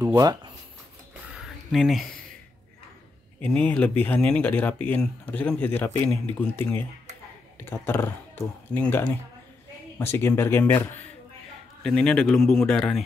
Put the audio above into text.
Dua. Ini nih. Ini lebihannya ini nggak dirapiin. Harusnya kan bisa dirapiin nih, digunting ya, di cutter tuh. Ini enggak nih, masih gember-gember. Dan ini ada gelembung udara nih.